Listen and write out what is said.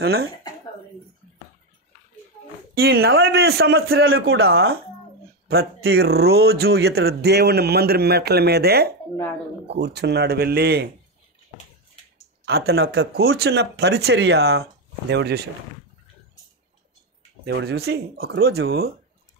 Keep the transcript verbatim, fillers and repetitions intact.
అవునా? ఈ నలభై సంవత్సరాలు కూడా ప్రతిరోజు ఇతడు దేవుని మందిరం మెట్ల మీదే కూర్చున్నాడు. వెళ్ళి అతని యొక్క కూర్చున్న పరిచర్య దేవుడు చూశాడు. దేవుడు చూసి ఒకరోజు.